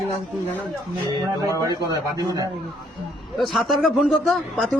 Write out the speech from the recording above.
তোমার বাড়ি কোথায়? পাতিবুনিয়া? সাতারকে ফোন করতো পাতি।